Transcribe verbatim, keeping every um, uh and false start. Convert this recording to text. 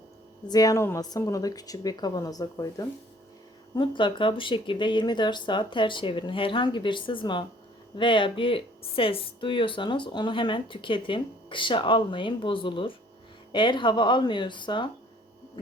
Ziyan olmasın. Bunu da küçük bir kavanoza koydum. Mutlaka bu şekilde yirmi dört saat ters çevirin. Herhangi bir sızma veya bir ses duyuyorsanız onu hemen tüketin. Kışa almayın, bozulur. Eğer hava almıyorsa